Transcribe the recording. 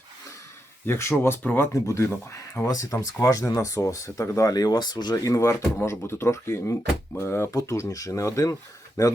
Якщо у вас приватний будинок, у вас є там скважний насос і так далі, і у вас вже інвертор може бути трошки потужніший, не один, не.